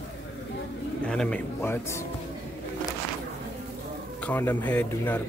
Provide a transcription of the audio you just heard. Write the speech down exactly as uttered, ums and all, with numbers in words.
Anime what? Condom head, do not.